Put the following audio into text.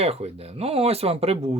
Йде. Ну, ось вам прибуток.